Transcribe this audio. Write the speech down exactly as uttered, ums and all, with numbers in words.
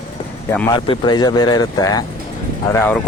M R P ಪ್ರೈಸೇ ಬೇರೆ ಇರುತ್ತೆ, ಆದರೆ ಅವರು.